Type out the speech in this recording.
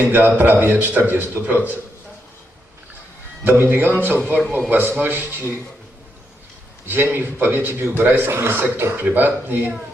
Sięga prawie 40%. Dominującą formą własności ziemi w powiecie biłgorajskim jest sektor prywatny.